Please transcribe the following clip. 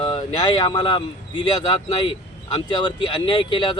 न्याय आम्हाला दिला जात नाही, आमच्यावरती अन्याय केला.